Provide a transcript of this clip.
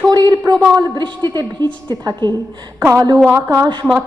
শরীর প্রবল বৃষ্টিতে ভিজতে থাকে। কালো আকাশ।